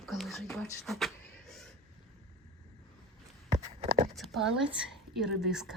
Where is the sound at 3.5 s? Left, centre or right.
Right.